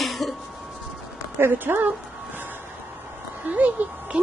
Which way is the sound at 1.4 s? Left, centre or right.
Right.